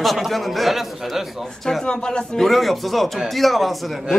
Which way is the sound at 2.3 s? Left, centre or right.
Centre.